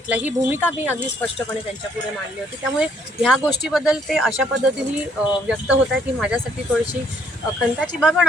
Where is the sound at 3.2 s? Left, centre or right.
Centre.